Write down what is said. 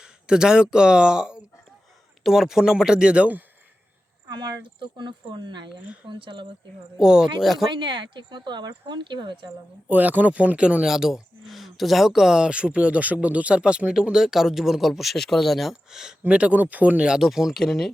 তো যাই হোক, তোমার ফোন নাম্বারটা দিয়ে দাও। আমার তো কোনো ফোন নাই, আমি ফোন চালাবো কিভাবে? খাইতেই ও, তো এখন পাই না ঠিক মতো, আবার ফোন কিভাবে চালাবো? ও, এখনো ফোন কেন নেই আদৌ? না। তো যাই হোক, সুপ্রিয় দর্শক বন্ধু, 4-5 মিনিটের মধ্যে কারোর জীবন গল্প শেষ করা যায় না। মেয়েটা কোনো ফোন নেই, আদৌ ফোন কেনেনি।